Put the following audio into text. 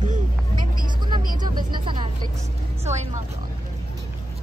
మేము తీసుకున్న major business analytics. So in మా బ్లాగ్.